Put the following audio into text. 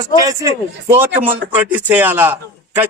చేసి కోర్టు ముందు ప్రొడ్యూస్ చేయాలా?